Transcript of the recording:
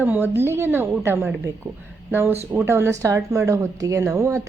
ಮೊದಲಿಗೆ ನಾವು ಊಟ ಮಾಡಬೇಕು. ನಾವು ಊಟವನ್ನು ಸ್ಟಾರ್ಟ್ ಮಾಡೋ ಹೊತ್ತಿಗೆ ನಾವು.